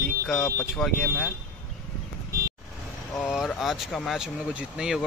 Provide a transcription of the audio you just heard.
League का 5वां game है और आज का मैच हम लोग को जीतना ही होगा।